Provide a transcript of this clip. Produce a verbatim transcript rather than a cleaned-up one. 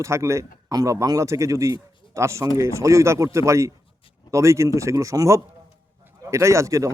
থাকলে আমরা বাংলা থেকে যদি তার সঙ্গে সহযোগিতা করতে পারি, তবেই কিন্তু সেগুলো সম্ভব। এটাই আজকের।